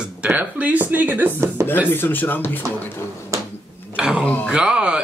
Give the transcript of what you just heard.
Definitely sneaking. This is definitely some shit I'm be smoking to. Oh God.